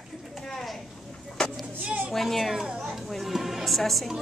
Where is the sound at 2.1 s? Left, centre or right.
Centre.